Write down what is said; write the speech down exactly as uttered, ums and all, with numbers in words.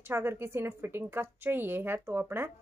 अच्छा, अगर किसी ने फिटिंग का चाहिए है तो अपने।